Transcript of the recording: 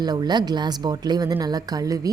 உள்ள கிளாஸ் பாட்டிலே வந்து நல்லா கழுவி.